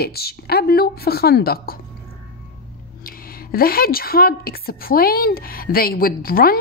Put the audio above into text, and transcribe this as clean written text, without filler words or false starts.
Ditch، قابلوا في خندق. The hedgehog explained they would run.